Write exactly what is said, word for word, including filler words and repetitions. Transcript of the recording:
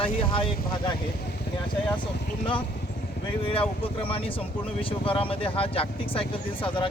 ही हा एक भाग आहे आणि अशा या संपूर्ण वेगवेगळ्या उपक्रमांनी संपूर्ण विश्वभरामध्ये हा जागतिक सायकल दिन साजरा.